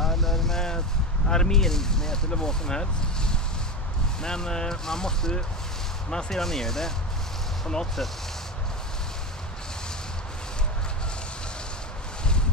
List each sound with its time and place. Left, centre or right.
0.0 s vehicle: centre
1.3 s speech: centre